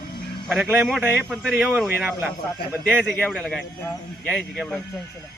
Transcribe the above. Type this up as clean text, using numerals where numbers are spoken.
फरक लय मोठा आहे, पण तरी यावर होईन आपला. पण द्यायचे की एवढ्याला काय घ्यायची की एवढं? 85ला.